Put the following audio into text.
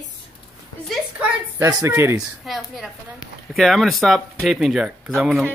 Is this card That's the kitties. Can I open it up for them? Okay, I'm going to stop taping, Jack, because I want to.